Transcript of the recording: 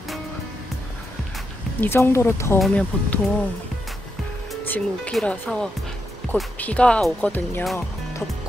이 정도로 더우면 보통 지금 우기라서 곧 비가 오거든요. 덥고.